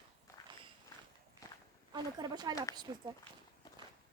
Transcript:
Anne, karabaş hala pişmedi.